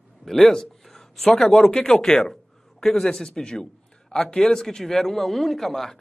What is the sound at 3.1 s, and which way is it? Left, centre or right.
A man's voice, centre.